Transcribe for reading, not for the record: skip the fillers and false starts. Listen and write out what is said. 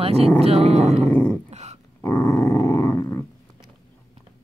맛있죠?